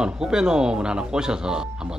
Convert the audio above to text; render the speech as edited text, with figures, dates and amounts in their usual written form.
후배놈을 하나 꼬셔서 한번.